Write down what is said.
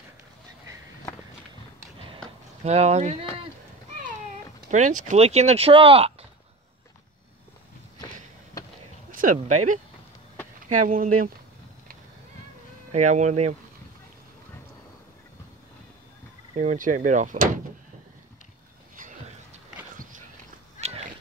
Well, Brennan's clicking the truck. What's up, baby? I have one of them. I got one of them. Here, one you ain't bit off of.